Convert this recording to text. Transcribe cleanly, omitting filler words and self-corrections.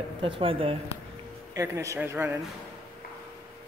That's why the air conditioner is running.